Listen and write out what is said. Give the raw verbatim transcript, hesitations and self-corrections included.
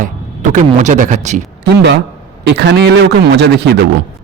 তোকে মজা দেখাচ্ছি, কিংবা এখানে এলে ওকে মজা দেখিয়ে দেবো।